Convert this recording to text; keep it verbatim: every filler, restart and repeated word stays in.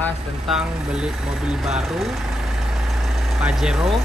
Tentang beli mobil baru Pajero.